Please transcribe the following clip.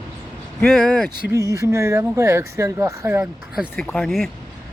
예, 집이 20년이 되면 그 엑셀과 하얀 플라스틱 관이.